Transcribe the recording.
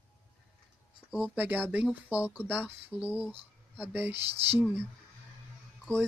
Vou pegar bem o foco da flor, a bestinha. Coisa.